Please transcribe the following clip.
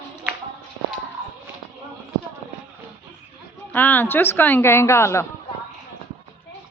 చూసుకో ఇంకా ఏం కావాలో.